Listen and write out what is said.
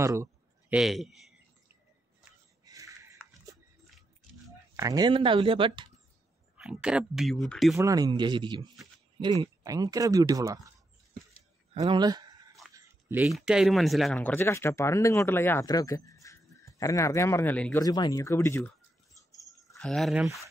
മാറുമോ? ഏയ്, അങ്ങനെയൊന്നും ഉണ്ടാവില്ല. ബട്ട് ഭയങ്കര ബ്യൂട്ടിഫുള്ളാണ് ഇന്ത്യ ശരിക്കും, ഭയങ്കര ഭയങ്കര ബ്യൂട്ടിഫുള്ളാണ്. അത് നമ്മൾ ലേറ്റായാലും മനസ്സിലാക്കണം. കുറച്ച് കഷ്ടപ്പാടുണ്ട് ഇങ്ങോട്ടുള്ള യാത്രയൊക്കെ. കാരണം നേരത്തെ ഞാൻ പറഞ്ഞല്ലോ, എനിക്ക് കുറച്ച് പനിയൊക്കെ പിടിച്ചു. അത് കാരണം.